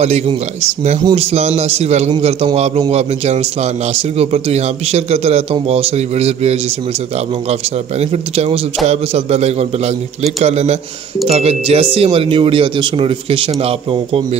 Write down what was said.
वालेकुम गाइस, मैं हूं अरसलान नासिर। Welcome करता हूं आप लोगों को अपने चैनल अरसलान नासिर के ऊपर। तो यहाँ पे शेयर करता रहता हूं बहुत सारी वीडियोस अपडेट जिससे मिल सकता है आप लोगों को काफ़ी सारा बेनिफिट। तो चैनल को सब्सक्राइब के साथ बेल आइकन पर लाजमी क्लिक कर लेना है ताकि जैसी हमारी न्यू वीडियो आती है उसका नोटिफिकेशन आप लोगों को मिल।